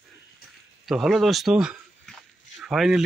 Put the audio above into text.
तो हेलो दोस्तों, फाइनली।